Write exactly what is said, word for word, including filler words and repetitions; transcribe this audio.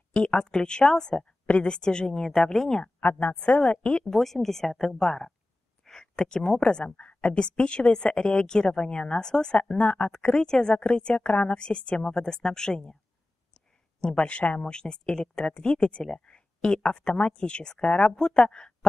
и отключался при достижении давления одна целая восемь десятых бара. Таким образом, обеспечивается реагирование насоса на открытие-закрытие кранов системы водоснабжения. Небольшая мощность электродвигателя и автоматическая работа.